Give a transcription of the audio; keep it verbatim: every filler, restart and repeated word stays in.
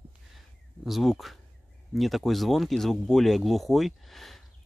Звук не такой звонкий, звук более глухой.